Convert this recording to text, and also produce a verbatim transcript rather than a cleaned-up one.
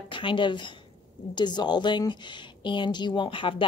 Kind of dissolving and you won't have that.